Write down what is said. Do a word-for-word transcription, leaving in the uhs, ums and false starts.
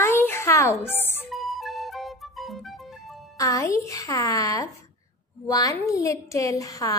My house. I have one little house.